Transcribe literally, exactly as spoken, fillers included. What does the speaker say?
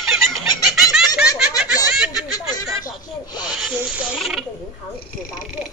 中国报老妇遇盗遭诈骗，老千遭面对银行，只达月。